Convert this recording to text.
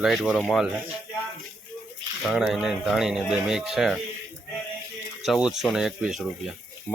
Light વાળો માલ છે. ધાણા ને ધાણીને બે મિક્સ છે. 1421 રૂપિયા.